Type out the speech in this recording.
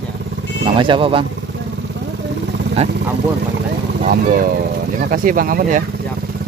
Namanya siapa, Bang? Hah? Ambon panggilannya. Oh, Ambon. Terima kasih Bang Ambon ya. Siap.